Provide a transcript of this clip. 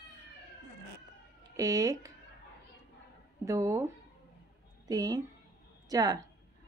1 2 3 4।